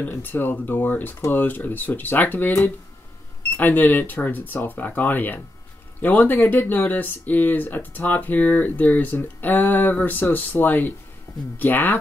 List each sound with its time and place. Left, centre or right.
0.0 s speech: left